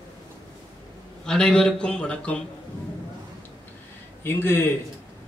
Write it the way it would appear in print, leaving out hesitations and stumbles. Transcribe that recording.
அனைவருக்கும் வணக்கம். இங்கு